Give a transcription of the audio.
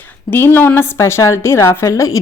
దీనిలో ఉన్న స్పెషాలిటీ రాఫెల్లో.